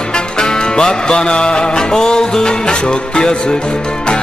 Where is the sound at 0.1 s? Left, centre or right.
Centre.